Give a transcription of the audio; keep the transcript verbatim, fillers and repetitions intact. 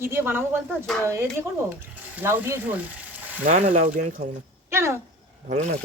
কি দিয়ে বানাবো বলতো? ঝ- এ দিয়ে করবো, লাউ দিয়ে ঝোল। না না, লাউ দিয়ে আমি খাবো না। কেন? ভালো না।